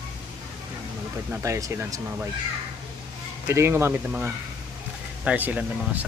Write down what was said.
Yan, malupit na tire sealant sa mga bike. Pwede kayong gumamit ng mga tire sealant ng mga